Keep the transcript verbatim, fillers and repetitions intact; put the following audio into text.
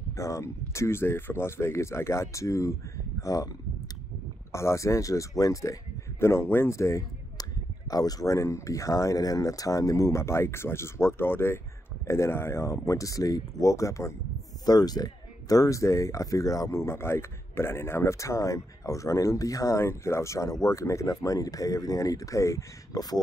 Um, Tuesday from Las Vegas. I got to um, Los Angeles Wednesday. Then on Wednesday, I was running behind and had enough time to move my bike, so I just worked all day. And then I um, went to sleep, woke up on Thursday. Thursday, I figured I'll move my bike, but I didn't have enough time. I was running behind because I was trying to work and make enough money to pay everything I need to pay before.